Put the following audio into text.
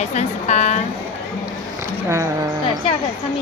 38。对，价格上面。